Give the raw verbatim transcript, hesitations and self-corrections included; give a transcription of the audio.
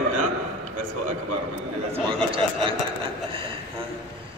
بس هو أكبر مني، بس ما أقول.